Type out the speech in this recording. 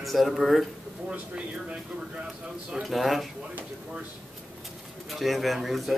Zetterberg, Rick Nash, James Van Riemsdyk.